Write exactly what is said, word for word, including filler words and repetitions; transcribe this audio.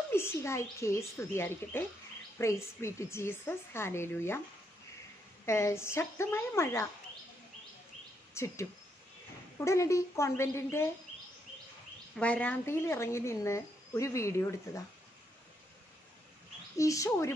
മിശിഹായ്ക്ക് സ്തുതിയായിരിക്കട്ടെ. Praise be to Jesus. Hallelujah. ശക്തമായ മഴ ചുറ്റും. ഉടനടി കോൺവെൻറ്റിന്റെ വരാന്തയിൽ ഇറങ്ങി നിന്ന് ഒരു വീഡിയോ എടുത്തതാ. ഈശോ ഒരു